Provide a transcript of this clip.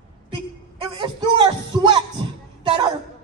It's through our sweat that our